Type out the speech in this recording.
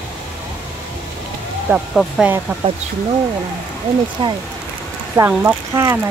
กับกาแฟคาปูชิโน่นะเอ้ยไม่ใช่ สั่งมอคค่ามา